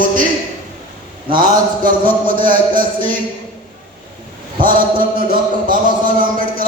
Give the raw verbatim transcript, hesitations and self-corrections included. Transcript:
होती. आज कर्जतमध्ये ऐतिहासिक भारतरत्न डॉक्टर बाबासाहेब आंबेडकर.